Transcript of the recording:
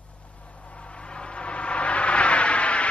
(no speech)